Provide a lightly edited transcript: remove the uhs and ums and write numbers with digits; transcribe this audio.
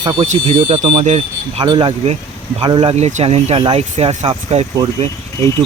আশা করছি ভিডিওটা তোমাদের ভালো লাগবে। ভালো লাগলে চ্যানেলটা like, share, subscribe করবে। এইটুকু।